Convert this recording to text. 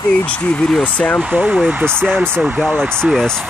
HD video sample with the Samsung Galaxy S.